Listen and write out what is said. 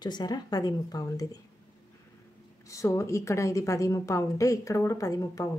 చూసారా, 10.75 ఉంది ఇది. సో ఇక్కడ ఇది 10.75 ఉంటే ఇక్కడ కూడా 10.75.